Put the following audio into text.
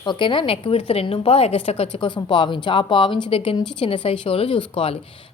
ఓకేనా? Neck width 2.25, extra ఖర్చు కోసం పావించు. ఆ పావించు దగ్గర నుంచి చిన్న సైజ్ షోలో చూసుకోవాలి.